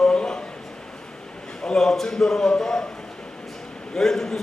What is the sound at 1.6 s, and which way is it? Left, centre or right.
A man's voice, centre.